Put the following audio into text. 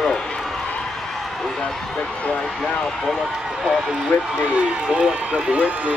We got 6 right now. Bullocks of Whitney. Bullocks of Whitney.